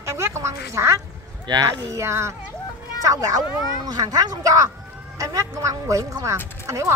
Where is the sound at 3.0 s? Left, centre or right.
Right.